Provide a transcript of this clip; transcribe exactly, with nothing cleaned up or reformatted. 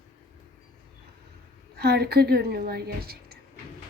Harika görünüyorlar gerçekten.